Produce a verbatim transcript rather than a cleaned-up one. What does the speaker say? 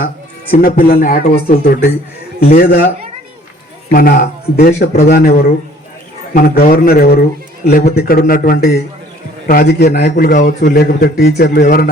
చిన్నపిల్లల్ని ఆట వస్తువులతోటి, లేదా మన దేశ ప్రధాని ఎవరు, మన గవర్నర్ ఎవరు, లేకపోతే ఇక్కడ ఉన్నటువంటి రాజకీయ నాయకులు కావచ్చు, లేకపోతే టీచర్లు ఎవరైనా.